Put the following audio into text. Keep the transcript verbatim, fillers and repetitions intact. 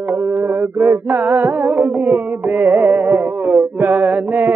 ಕೃಷ್ಣ ನೀ ಬೇಗನೆ.